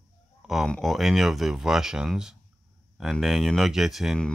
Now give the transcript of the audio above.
or any of the versions, and then you're not getting